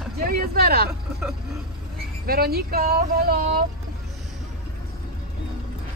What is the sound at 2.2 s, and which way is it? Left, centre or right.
Speech, right.